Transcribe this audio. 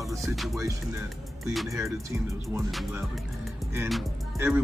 The situation that we inherited a team that was 1-11, and every.